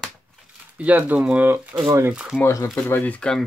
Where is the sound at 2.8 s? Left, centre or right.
Left.